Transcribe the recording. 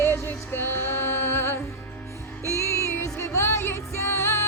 Стежечка і звивається.